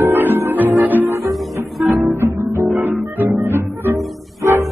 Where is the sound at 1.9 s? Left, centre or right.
Right.